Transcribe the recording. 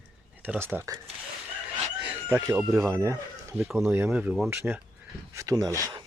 I teraz tak. Takie obrywanie wykonujemy wyłącznie w tunelach.